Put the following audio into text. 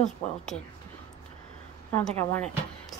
Feels wilted. I don't think I want it. It's